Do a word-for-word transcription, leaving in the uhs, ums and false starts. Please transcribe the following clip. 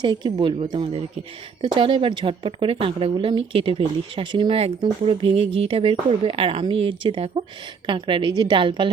চাই কি বলবো তোমাদেরকে। তো চলো এবার ঝটপট করে কাঁকড়াগুলো আমি কেটে ফেলি। শাশুড়ি মা একদম পুরো ভেঙে ঘিটা বের করবে, আর আমি এর যে দেখো কাঁকড়ার এই যে ডালপালা।